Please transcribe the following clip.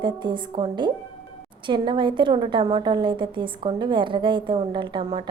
తీసుకోండి. చిన్నవైతే 2 టమాటాలను అయితే తీసుకోండి. ఎర్రగా అయితే ఉండాలి టమాటా.